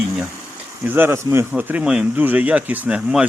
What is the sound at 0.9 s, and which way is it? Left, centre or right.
Speech, right.